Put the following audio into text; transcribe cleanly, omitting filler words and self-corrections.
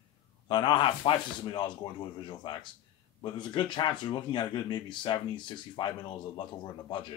So I now have $5-6 million going towards visual effects, but there's a good chance you're looking at a good maybe 70, 65 million left over in the budget.